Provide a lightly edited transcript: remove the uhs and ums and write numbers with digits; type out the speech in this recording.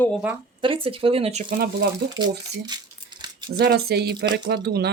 30 хвилиночок вона була в духовці. Зараз я її перекладу на